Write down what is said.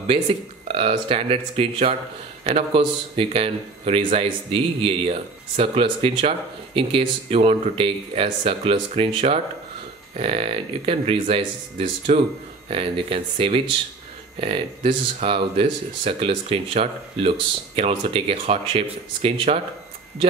Basic standard screenshot, and of course you can resize the area. Circular screenshot, in case you want to take a circular screenshot, and you can resize this too, and you can save it. And this is how this circular screenshot looks. You can also take a heart-shaped screenshot.